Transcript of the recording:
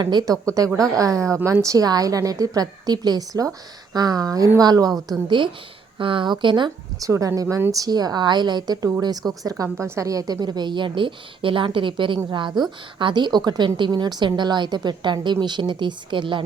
తొక్కితే కూడా మంచిగా ఆయిల్ అనేది ప్రతి ప్లేస్లో ఇన్వాల్వ్ అవుతుంది. ఓకేనా? చూడండి, మంచి ఆయిల్ అయితే 2 డేస్కి ఒకసారి కంపల్సరీ అయితే మీరు వెయ్యండి, ఎలాంటి రిపేరింగ్ రాదు. అది ఒక 20 మినిట్స్ ఎండలో అయితే పెట్టండి, మిషన్ని తీసుకెళ్ళండి.